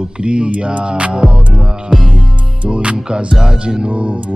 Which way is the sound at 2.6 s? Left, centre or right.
Right.